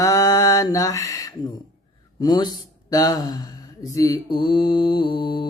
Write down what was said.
নাহনু মুস্তাহজিউন।